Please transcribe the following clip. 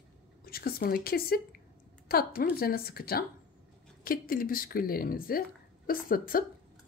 Uç kısmını kesip tatlımın üzerine sıkacağım. Kettili bisküvilerimizi ıslatıp